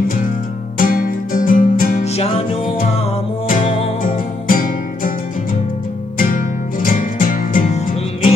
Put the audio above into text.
Ya no amo.